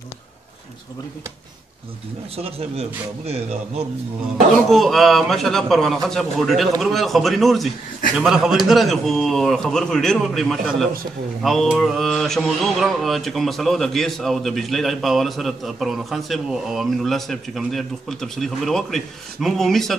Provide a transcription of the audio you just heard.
خبرې کوي. صدر صاحب دی، دا نور. کو ماشاءالله پروانه خان صاحب خو ډیټیل خبرې وکړې، خبرې نور دي، مله خبرې نه راځي، خو خبرې خو ډېر وکړې ماشاءالله. او شموزو ګران چې کوم مسله د ګیس او د بجلی د په حواله سره پروانه خان صاحب او امین الله صاحب چې کوم دی خپل تفصیلي خبرې وکړې. موږ به امید.